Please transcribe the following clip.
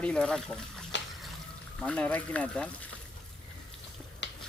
அடியில் இறக்கும். மண்ணை இறக்கினா தான்.